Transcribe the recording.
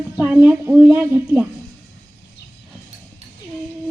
पाण्यात उड्या घेतल्या.